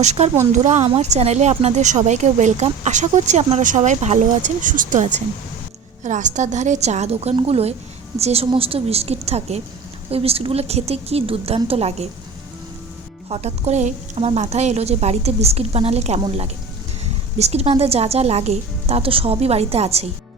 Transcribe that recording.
নমস্কার বন্ধুরা, আমার চ্যানেলে আপনাদের সবাইকে welcome. আশা করছি আপনারা সবাই ভালো আছেন, সুস্থ আছেন। রাস্তার ধারে চা দোকানগুলোয় যে সমস্ত বিস্কিট থাকে, ওই বিস্কিটগুলো খেতে কি দুর্দান্ত লাগে। হঠাৎ করে আমার মাথায় এলো যে বাড়িতে বিস্কিট বানালে কেমন লাগে। বিস্কিট বানাতে যা যা লাগে তা তো সবই বাড়িতে আছেই।